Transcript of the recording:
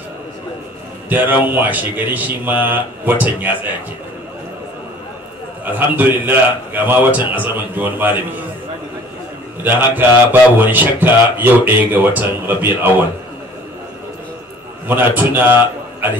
Daren washe gari shi ma watan ya tsaya kenan. Alhamdulillah, ga ma watan azaman ji wani malami. Don haka babu wani shakka yau 1 ga watan Rabiul Awwal. Muna tuna.